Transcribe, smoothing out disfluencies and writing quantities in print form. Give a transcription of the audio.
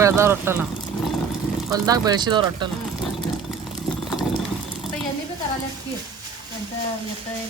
ಬೆಳೆದವ್ರು ಒಟ್ಟಲ್ಲ, ಹೊಲ್ದಾಗ ಬೆಳೆಸಿದವ್ರು ಒಟ್ಟಲ್ಲ. आता यांनी बी करायलाच की त्यांचं येतंय.